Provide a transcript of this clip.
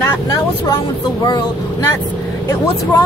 Not what's wrong with the world. What's wrong.